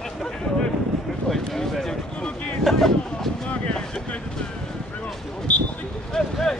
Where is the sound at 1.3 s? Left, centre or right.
Centre.